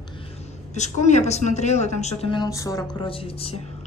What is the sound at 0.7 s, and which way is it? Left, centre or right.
A woman's voice, left.